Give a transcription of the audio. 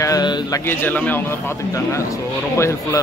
Luggage எல்லாமே அவங்க தான் பார்த்துக்கிட்டாங்க. ஸோ ரொம்ப ஹெல்ப்ஃபுல்லாக.